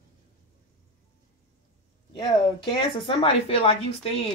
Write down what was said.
Yeah, Cancer, somebody feel like you staying.